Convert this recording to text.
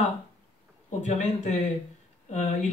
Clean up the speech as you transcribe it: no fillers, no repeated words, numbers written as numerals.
Ovviamente il